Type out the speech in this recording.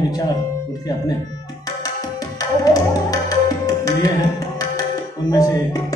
विचार उनके अपने लिए हैं, उनमें से।